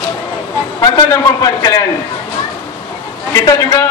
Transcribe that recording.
Tuan-tuan dan puan-puan sekalian, kita juga